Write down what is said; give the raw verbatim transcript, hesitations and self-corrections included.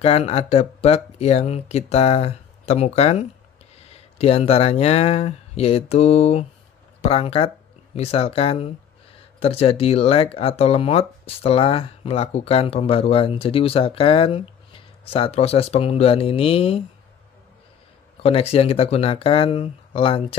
Ada bug yang kita temukan, diantaranya yaitu perangkat misalkan terjadi lag atau lemot setelah melakukan pembaruan. Jadi usahakan saat proses pengunduhan ini koneksi yang kita gunakan lancar.